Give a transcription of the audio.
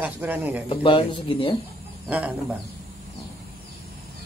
Sekurangnya ya. Tebalnya segini ya? Nah, tebal.